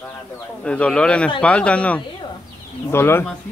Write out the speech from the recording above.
El dolor en la espalda, ¿no? Dolor.